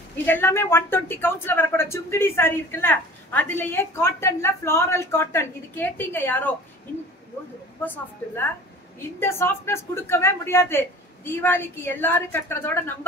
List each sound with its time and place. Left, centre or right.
0.2 s speech: centre
7.8 s speech: centre